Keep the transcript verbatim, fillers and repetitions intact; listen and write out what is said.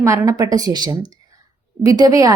മരണപ്പെട്ട ശേഷം വിധവയായ.